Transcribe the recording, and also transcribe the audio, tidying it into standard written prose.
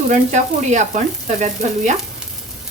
सुरणच्या फोडी आपण तव्यात घालूया.